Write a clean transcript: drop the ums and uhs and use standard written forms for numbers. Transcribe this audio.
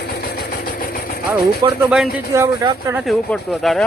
હારું, ઉપર તો બંધ થઈ ગયું, આપણું ટ્રેક્ટર નથી ઉપડતું અત્યારે.